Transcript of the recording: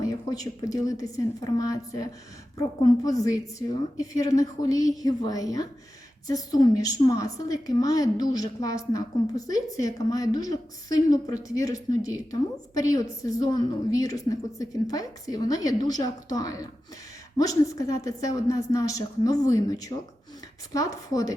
Я хочу поділитися інформацією про композицію ефірних олій Гівея. Це суміш масел, який має дуже класну композицію, яка має дуже сильну противірусну дію. Тому в період сезону вірусних оцих інфекцій вона є дуже актуальна. Можна сказати, це одна з наших новиночок. В склад входить